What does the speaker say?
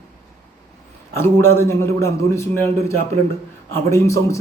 അതുകൂടാതെ ഞങ്ങളുടെ ഇവിടെ അന്തോണീസ് പുണ്യാളന്റെ ഒരു ചാപ്പലുണ്ട്, അവിടെയും സൗണ്ട്.